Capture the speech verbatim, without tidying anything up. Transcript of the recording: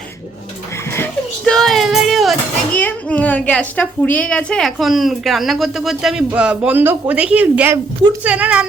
তো এবারে হচ্ছে গিয়ে গ্যাসটা ফুরিয়ে গেছে। এখন রান্না করতে করতে আমি বন্ধ দেখি ফুটছে না। রান্না।